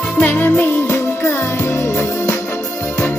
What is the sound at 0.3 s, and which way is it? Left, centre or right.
Music, left.